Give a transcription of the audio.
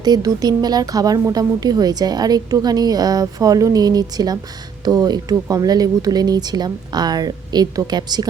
দু তিন বেলার খাবার মোটামুটি হয়ে যায়। আর একটুখানি ফলও নিয়ে নিচ্ছিলাম, তো একটু কমলা লেবু তুলে নিয়েছিলাম। আর এই তো ক্যাপসিকাম।